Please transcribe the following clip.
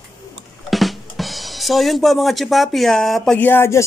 So yun po mga chupapi, pag i-adjust